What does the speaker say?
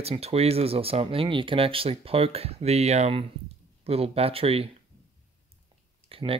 Some tweezers or something, you can actually poke the little battery connector.